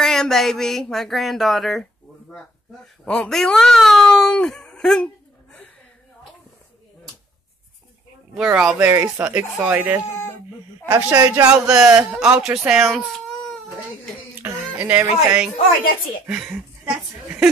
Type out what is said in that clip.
Grandbaby, my granddaughter. Won't be long. We're all very excited. I've showed y'all the ultrasounds and everything. All right, that's it. That's it.